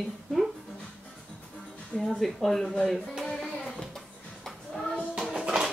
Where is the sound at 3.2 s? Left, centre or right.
Centre.